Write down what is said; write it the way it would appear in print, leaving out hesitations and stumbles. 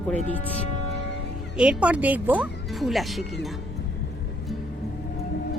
করে দিচ্ছি। এরপর দেখব ফুল আসে কিনা।